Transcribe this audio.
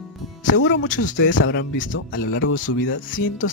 Seguro muchos de ustedes habrán visto a lo largo de su vida cientos